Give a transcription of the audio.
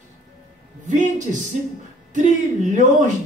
25 trilhões.